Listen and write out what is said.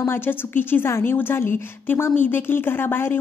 माझ्या चुकीची जाणीव झाली तेव्हा मी देखील घराबाहेर.